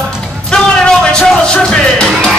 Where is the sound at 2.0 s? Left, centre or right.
Centre.